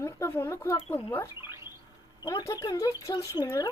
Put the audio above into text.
Mikrofonda kulaklığım var. Ama takınca çalışmıyor.